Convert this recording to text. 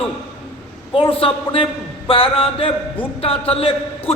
پولیس اپنے پیراں دے بوٹاں تھلے۔